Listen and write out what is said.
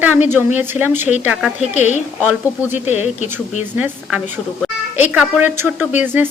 আমি জমিয়েছিলাম সেই টাকা থেকেই অল্প পুঁজিতে কিছু বিজনেস আমি শুরু করি। এই কাপড়ের ছোট্ট বিজনেস।